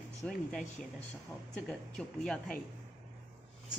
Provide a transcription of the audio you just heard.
所以你在写的时候，这个就不要太。